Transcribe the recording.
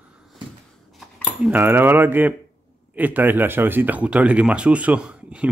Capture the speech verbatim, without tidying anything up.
Y nada, la verdad que esta es la llavecita ajustable que más uso y